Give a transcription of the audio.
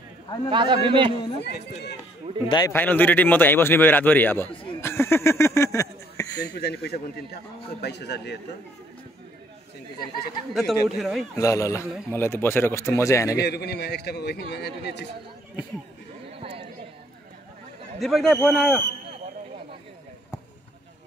दाइ फाइनल दुईटा टिम म त यहीँ बस्ने भयो रातभरि अब। चैनपुर जाने पैसा बन्थ्यो नि, ठ्याक्कै 22,000 लिएर त। चैनपुर जाने पैसा। तपाईँ उठेर है। ल ल ल, मलाई त बसेर कस्तो मजै आएन कि। दिपक दाइ फोन आयो।